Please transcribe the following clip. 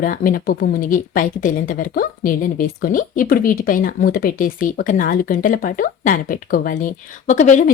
మినపప్పు మునిగి పైకి తేలేంత వరకు నీళ్లను వేసుకొని ఇప్పుడు వీటిపైన మూత పెట్టేసి ఒక 4 గంటల పాటు నానబెట్టుకోవాలి. ఒకవేళ.